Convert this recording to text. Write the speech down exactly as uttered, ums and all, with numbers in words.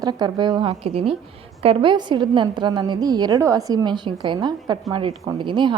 ಕರಿಬೇವು ಹಾಕಿದ್ದೀನಿ. ಕರಿಬೇವು ಸಿಡಿದ ನಂತರ ನಾನಿಲ್ಲಿ ಎರಡು ಹಸಿಮೆಣ್ಸಿನ್ಕಾಯಿನ ಕಟ್ ಮಾಡಿ ಇಟ್ಕೊಂಡಿದ್ದೀನಿ.